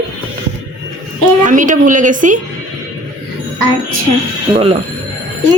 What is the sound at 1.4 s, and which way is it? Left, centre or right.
Speech, right.